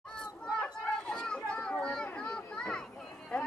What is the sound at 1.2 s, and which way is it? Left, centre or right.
Children playing, centre.